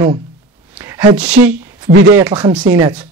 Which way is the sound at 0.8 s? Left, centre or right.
Centre.